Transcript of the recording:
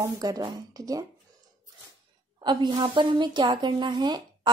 कर रहा है, ठीक है। अब यहाँ पर हमें क्या करना है,